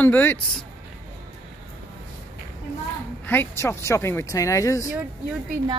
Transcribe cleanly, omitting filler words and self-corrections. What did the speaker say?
Boots. Hey, Mum. Hate shopping with teenagers. You'd be